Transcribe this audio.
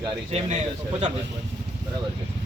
એમને પહોંચાડી દઈશું. બરાબર છે.